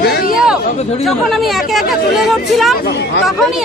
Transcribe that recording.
দিয়েও যখন আমি একে একে তুলে ধরছিলাম তখনই।